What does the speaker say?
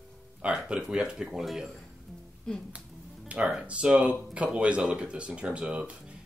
All right, but if we have to pick one or the other. All right, so a couple of ways I look at this in terms of